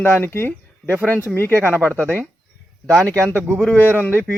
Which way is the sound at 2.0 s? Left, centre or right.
Right.